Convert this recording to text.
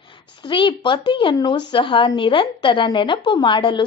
ಶ್ರೀಪತಿಯನ್ನು ಸಹ ನಿರಂತರ ನೆನಪು ಮಾಡಲು.